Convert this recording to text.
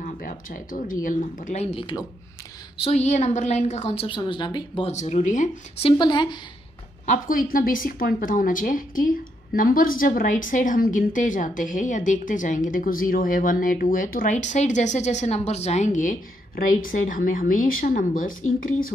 यहाँ पे आप चाहे तो real number line लिख लो। सो ये नंबर लाइन का कॉन्सेप्ट समझना भी बहुत ज़रूरी है। सिंपल है, आपको इतना बेसिक पॉइंट पता होना चाहिए कि नंबर्स जब राइट साइड हम गिनते जाते हैं या देखते जाएंगे, देखो 0 है, 1 है, 2 है, तो राइट साइड जैसे जैसे नंबर्स जाएंगे राइट साइड हमें हमेशा नंबर्स इंक्रीज।